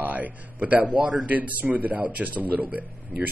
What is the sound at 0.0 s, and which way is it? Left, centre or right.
A man's voice, right.